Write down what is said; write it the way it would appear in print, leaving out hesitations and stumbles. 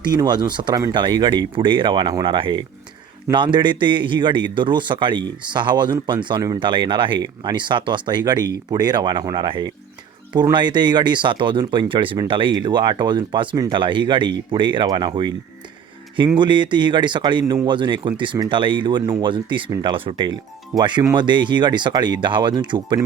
3 वाजून 17 मिनिटाला ही गाडी पुढे रवाना होणार आहे. नांदेड येथे ही गाडी दररोज सकाळी 6 वाजून 55 मिनिटाला येणार आहे आणि 7 वाजता ही गाडी पुढे रवाना होणार आहे. पूर्णा येथे ही गाडी 7 वाजून 45 मिनिटाला येईल व 8 वाजून 5 मिनिटाला ही गाडी पुढे रवाना होईल. हिंगोली येथे ही गाडी सकाळी 9 वाजून 29 मिनिटाला येईल व 9 वाजून 30 मिनिटाला सुटेल. वाशिममध्ये ही गाडी सकाळी 10 वाजून 54.